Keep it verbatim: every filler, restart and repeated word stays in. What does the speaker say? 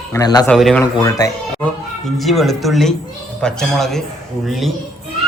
അങ്ങനെ എല്ലാ സൗകര്യങ്ങളും കൂടട്ടെ. അപ്പോൾ ഇഞ്ചി, വെളുത്തുള്ളി, പച്ചമുളക്, ഉള്ളി.